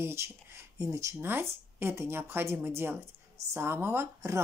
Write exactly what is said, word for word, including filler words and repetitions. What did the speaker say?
Речи. И начинать это необходимо делать с самого